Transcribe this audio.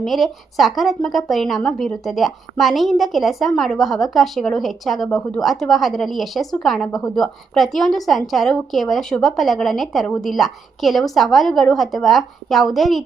ಮೇಲೆ ಸಕಾರಾತ್ಮಕ ಪರಿಣಾಮ ಬೀರುತ್ತದೆ. ಮನೆಯಿಂದ ಕೆಲಸ ಮಾಡುವ ಅವಕಾಶಗಳು ಹೆಚ್ಚಾಗಬಹುದು ಅಥವಾ ಅದರಲ್ಲಿ ಯಶಸ್ಸು ಕಾಣಬಹುದು. ಪ್ರತಿಯೊಂದು ಸಂಚಾರವು ಕೇವಲ ಶುಭ ಫಲಗಳನ್ನೇ ತರುವುದಿಲ್ಲ. ಕೆಲವು ಸವಾಲುಗಳು ಅಥವಾ ಯಾವುದೇ ರೀತಿ.